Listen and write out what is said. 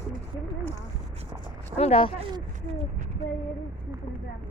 Ключів нема. Ну да. Покажеш феєричне приземлення.